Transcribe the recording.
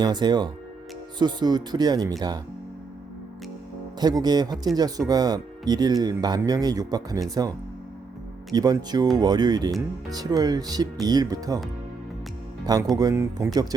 안녕하세요. 수수 투리안입니다. 태국의 확진자 수가 1일 10,000명에 육박하면서 이번 주 월요일인 7월 12일부터 방콕은 본격적인